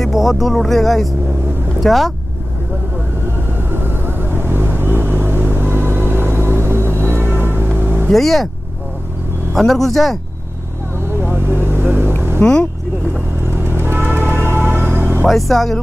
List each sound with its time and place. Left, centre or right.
0.0 s speech: centre
3.7 s vehicle: right
8.1 s speech: centre
9.5 s speech: centre
11.1 s vehicle: right
12.4 s speech: centre
13.4 s music: right
15.2 s speech: centre